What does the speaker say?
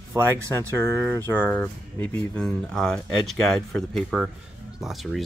Flag sensors, or maybe even edge guide for the paper. Lots of reasons.